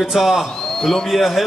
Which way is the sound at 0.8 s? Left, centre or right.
Centre.